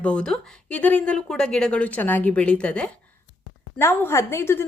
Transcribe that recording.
ಬಹುದು. ಇದರಿಂದಲೂ ಕೂಡ ಗಿಡಗಳು ಚೆನ್ನಾಗಿ ಬೆಳೀತದೆ. ನಾವು 15 ದಿನ.